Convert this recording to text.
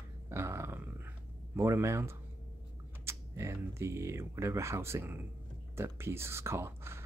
Motor mount and the whatever housing that piece is called.